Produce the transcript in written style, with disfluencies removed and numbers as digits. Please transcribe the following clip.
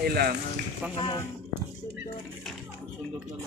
Kailangan. Pang ano? Sundot. Sundot na lang.